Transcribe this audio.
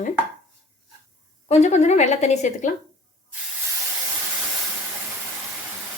கொஞ்சம் கொஞ்சம் வெள்ளை தண்ணி சேர்த்துக்கலாம்.